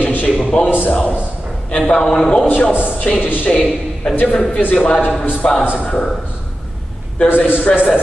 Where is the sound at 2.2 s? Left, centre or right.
Centre.